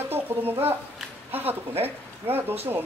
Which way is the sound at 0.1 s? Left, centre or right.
Right.